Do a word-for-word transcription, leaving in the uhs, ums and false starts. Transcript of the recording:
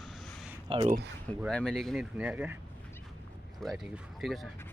আৰু ঘূৰাই মেলি কিনি ধুনীয়াকৈ ঘূৰাই থাকিব, ঠিক আছে।